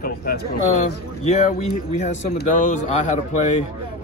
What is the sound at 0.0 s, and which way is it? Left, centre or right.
Speech, left.